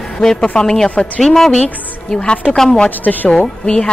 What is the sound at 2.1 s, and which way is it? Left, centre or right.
A woman's voice, left.